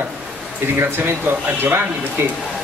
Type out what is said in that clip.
Il ringraziamento a Giovanni perché